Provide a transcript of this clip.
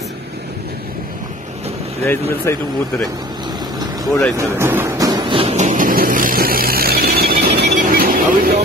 Rice mill सही तो उधर है वो राइस मिल है। अभी तो।